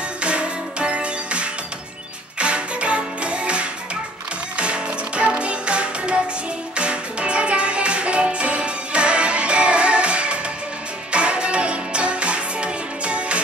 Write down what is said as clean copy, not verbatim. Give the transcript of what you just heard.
가득 가득 요즘 턱 꼭두각시 또 찾아 헤매지 마요. 알고 있죠, 할 수 있죠.